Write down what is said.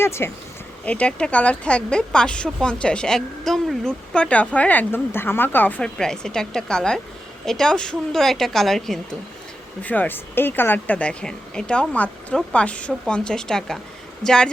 আছে? এটা একটা কালার থাকবে 550, একদম লুটপাট অফার, একদম ধামাকা অফার প্রাইস। এটা একটা কালার, এটাও সুন্দর একটা কালার কিন্তু ভিউয়ার্স। এই কালারটা দেখেন, এটাও মাত্র 550 টাকা। যার।